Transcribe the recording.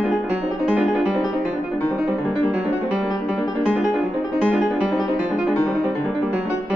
(no speech)